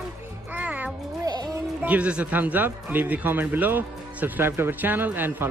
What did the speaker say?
Give us a thumbs up, leave the comment below, subscribe to our channel and follow.